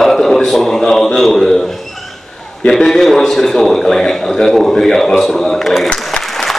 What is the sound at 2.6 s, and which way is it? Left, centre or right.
A man's voice, centre.